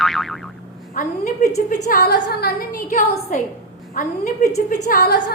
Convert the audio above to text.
అన్ని పిచ్చి పిచ్చి ఆలోచనలు అన్నీ నీకే వస్తాయి. అన్ని పిచ్చి పిచ్చి ఆలోచనలు.